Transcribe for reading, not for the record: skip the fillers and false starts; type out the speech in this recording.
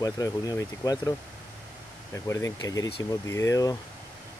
4 de junio 24. Recuerden que ayer hicimos video.